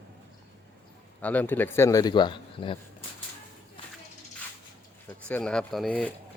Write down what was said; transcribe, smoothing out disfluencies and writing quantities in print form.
เริ่มที่เหล็กเส้นเลยดีกว่านะครับ เหล็กเส้นนะครับ ตอนนี้